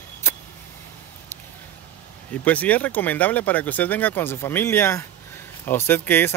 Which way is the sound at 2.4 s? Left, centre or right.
Centre.